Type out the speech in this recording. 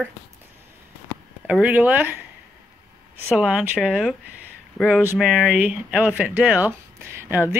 Arugula, cilantro, rosemary, elephant dill. Now